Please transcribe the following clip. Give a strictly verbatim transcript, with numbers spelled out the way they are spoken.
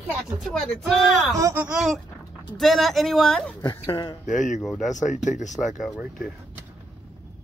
Catching two at a time. Mm, mm, mm, mm. Dinner, anyone? There you go. That's how you take the slack out right there.